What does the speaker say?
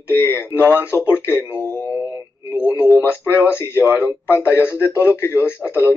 No avanzó porque no hubo más pruebas y llevaron pantallazos de todo lo que ellos, hasta los